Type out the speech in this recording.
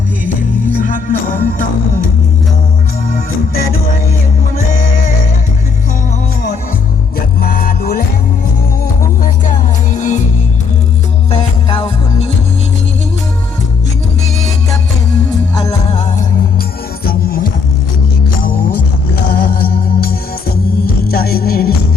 ที่เห็นฮักน้องต้องจอด แต่ด้วยห่วงเล็กคือทอด อยากมาดูแลหัวใจ แฟนเก่าคนนี้ ยินดีจะเป็นอะไร สำคัญที่เขาทำลาย สนใจไม่ดี